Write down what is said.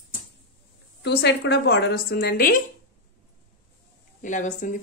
Two side కూడా border వస్తుందండి. ఇలాగ వస్తుంది.